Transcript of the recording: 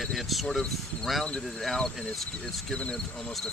It sort of rounded it out, and it's given it almost a